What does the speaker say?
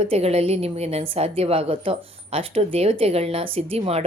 ದೇವತೆಗಳಲ್ಲಿ ನಿಮಗೆ ನನಗೆ ಸಾಧ್ಯವಾಗುತ್ತೋ ಅಷ್ಟು ದೇವತೆಗಳನ್ನ ಸಿದ್ಧಿ ಮಾಡೋ.